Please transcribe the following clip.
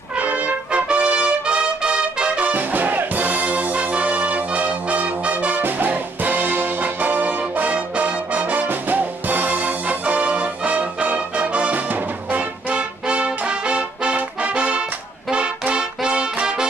(no speech)